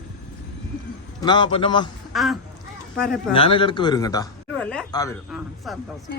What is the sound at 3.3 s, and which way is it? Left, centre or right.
Speech, centre.